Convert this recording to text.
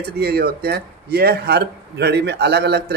दिए गए होते हैं। ये हर घड़ी में अलग अलग तरह।